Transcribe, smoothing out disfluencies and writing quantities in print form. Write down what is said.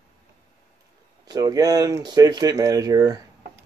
So again, save state manager.